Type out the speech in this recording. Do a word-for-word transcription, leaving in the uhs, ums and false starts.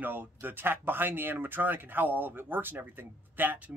know, the tech behind the animatronic and how all of it works and everything. That to